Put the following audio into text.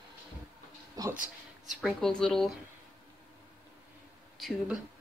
Oh, it's Sprinkles little tube.